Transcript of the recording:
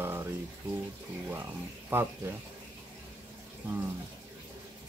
2024 ya.